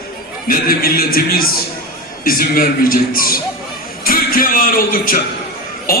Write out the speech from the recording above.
Ne de milletimiz izin vermeyecektir. Türkiye var oldukça.